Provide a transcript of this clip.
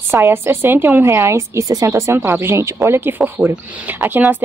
Sai a R$ 61,60, gente. Olha que fofura. Aqui nós